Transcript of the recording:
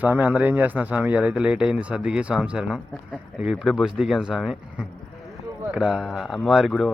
స్వామి అందరూ ఏం చేస్తున్నారు స్వామి? ఇలా లేట్ అయింది సర్దికి. స్వామి శరణం. ఇక ఇప్పుడే బస్సు దిగాను స్వామి. ఇక్కడ అమ్మవారి గుడి.